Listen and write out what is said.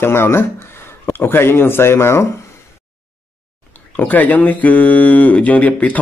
ចឹងមកណា។ OK យើងសេមក។ OK អញ្ចឹងនេះគឺយើងរៀបពីធំ។